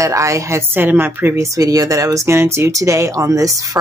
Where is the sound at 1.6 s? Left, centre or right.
Right.